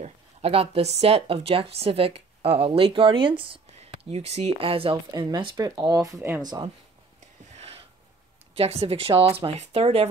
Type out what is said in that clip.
I got the set of Jakks Pacific Lake Guardians, Uxie, Azelf, and Mesprit, all off of Amazon. Jakks Pacific Shellos, my third ever.